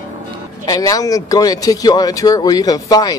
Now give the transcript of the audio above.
And now I'm going to take you on a tour where you can find